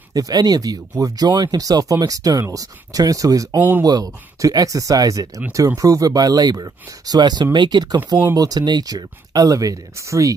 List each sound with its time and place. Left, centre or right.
0.1 s speech: right
3.5 s speech: right
3.8 s speech: right